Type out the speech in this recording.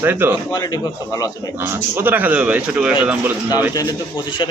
তাই তো? কোয়ালিটি খুব ভালো আছে ভাই। আচ্ছা, কত রাখা যাবে ভাই? ছোট করে একটা দাম বলে দিন তো ভাই। দাম চাইলে তো 2500।